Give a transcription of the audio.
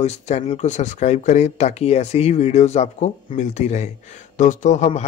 इस चैनल को सब्सक्राइब करें ताकि ऐसी ही वीडियोस आपको मिलती रहे। दोस्तों, हम